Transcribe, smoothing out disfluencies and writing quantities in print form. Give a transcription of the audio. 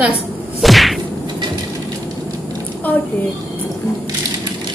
Okay.